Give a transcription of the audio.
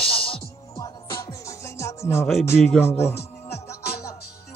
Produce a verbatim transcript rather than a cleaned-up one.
Mga kaibigan ko.